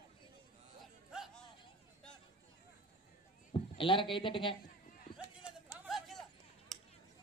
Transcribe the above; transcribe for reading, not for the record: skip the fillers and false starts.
எல்லாரும் கை தட்டுங்க.